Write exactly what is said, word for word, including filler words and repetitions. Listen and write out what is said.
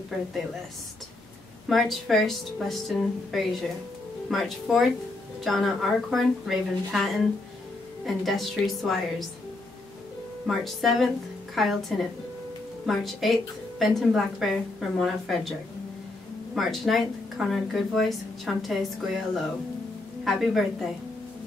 Birthday list. March first, Weston Frazier. March fourth, Jonna Arcorn, Raven Patton, and Destry Swires. March seventh, Kyle Tennant. March eighth, Benton Black Bear, Ramona Frederick. March ninth, Conrad Goodvoice, Chante Squia Lowe. Happy birthday.